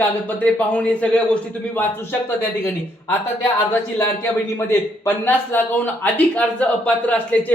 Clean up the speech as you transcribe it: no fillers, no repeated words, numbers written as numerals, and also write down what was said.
कागदपत्रे पाहून हे सगळ्या गोष्टी तुम्ही वाचू शकता त्या ठिकाणी. आता त्या अर्जाची लाडक्या बहिणीमध्ये 50 लाखाहून अधिक अर्ज अपात्र असल्याचे.